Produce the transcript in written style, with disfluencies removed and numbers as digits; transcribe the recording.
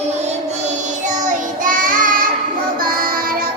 নবীজির ওই দাঁত মোবারক।